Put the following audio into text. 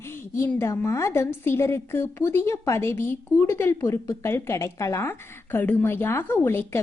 இந்த மாதம் சிலருக்கு புதிய பதவி, கூடுதல் பொறுப்புகள் கிடைக்கலாம். கடுமையாக உழைக்க.